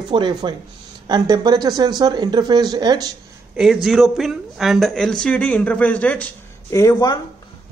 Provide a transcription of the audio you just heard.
A4, A5, and temperature sensor interfaced at A0 pin and LCD interfaced at A1,